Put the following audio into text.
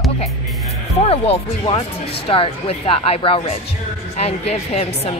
Okay, for a wolf, we want to start with that eyebrow ridge and give him some